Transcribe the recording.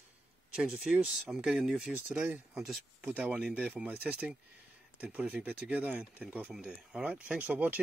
Change the fuse. I'm getting a new fuse today. I'll just put that one in there for my testing, then put everything back together and then go from there. Alright, thanks for watching.